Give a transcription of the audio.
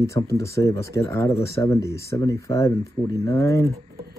Need something to save us. Get out of the 70s. 75 and 49.